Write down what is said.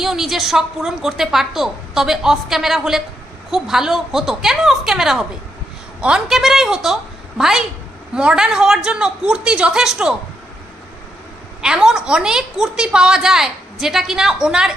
নিজের শখ পূরণ করতে পারতো, তবে অফ ক্যামেরা হলে খুব ভালো হতো। কেন অফ ক্যামেরা হবে? অন ক্যামেরাই হতো ভাই। মডার্ন হওয়ার জন্য কুর্তি যথেষ্ট। এমন অনেক কুর্তি পাওয়া যায় যেটা কিনা ওনার।